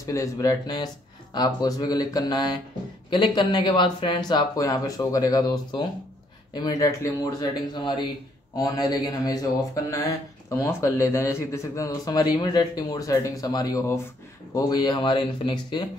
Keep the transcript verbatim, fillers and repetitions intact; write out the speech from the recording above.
Display brightness, आपको उस पर क्लिक करना है। क्लिक करने के बाद फ्रेंड्स आपको यहाँ पे शो करेगा दोस्तों immediately mode settings हमारी ऑन है, लेकिन हमें इसे ऑफ करना है तो हम ऑफ कर लेते हैं। जैसे देख सकते हैं दोस्तों हमारी immediately mode settings हमारी ऑफ हो गई है हमारे इन्फिनिक्स के।